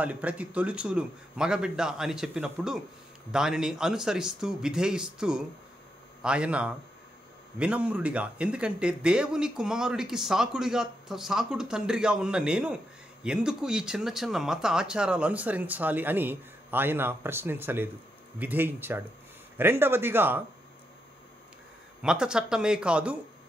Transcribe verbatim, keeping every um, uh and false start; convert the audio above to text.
ప్రతి తొలిచూలు మగబిడ్డ అని చెప్పినప్పుడు దానిని అనుసరిస్తూ విధేయిస్తూ ఆయన వినమ్రుడిగా, ఎందుకంటే దేవుని కుమారుడికి సాకుడిగా సాకుడు తండ్రిగా ఉన్న నేను ఎందుకు ఈ చిన్న చిన్న మత ఆచారాలు అనుసరించాలి అని ఆయన ప్రశ్నించలేదు, విధేయించాడు. రెండవదిగా మత చట్టమే కాదు.